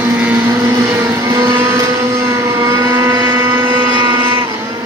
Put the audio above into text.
(no speech)